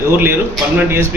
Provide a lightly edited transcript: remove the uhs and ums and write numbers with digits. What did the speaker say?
ఎవరు లేరు. Permanent DSP.